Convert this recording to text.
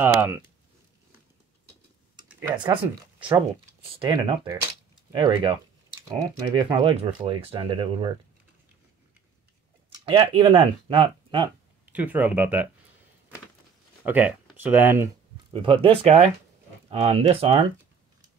Yeah, it's got some trouble standing up there. There we go. Oh, maybe if my legs were fully extended, it would work. Yeah, even then, not too thrilled about that. Okay, so then we put this guy on this arm.